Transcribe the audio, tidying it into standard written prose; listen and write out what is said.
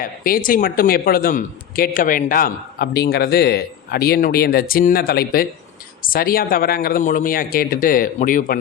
பேச்சை மட்டும் எப்பொழுதும் கேட்க வேண்டாம் அப்படிங்கிறது அடியனுடைய இந்த சின்ன தலைப்பு. சரியாக தவறாங்கிறது முழுமையாக கேட்டுட்டு முடிவு பண்ணு.